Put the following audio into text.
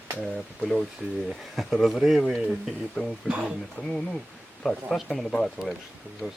По польовці розриви і тому подібне. Тому, ну, так, з пташками набагато легше. Зовсім.